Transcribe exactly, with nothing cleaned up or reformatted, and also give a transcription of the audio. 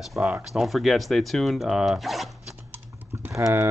Box. Don't forget, stay tuned. Uh, have